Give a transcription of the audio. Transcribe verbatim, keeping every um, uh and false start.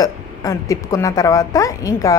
తిప్పుకున్న తర్వాత ఇంకా.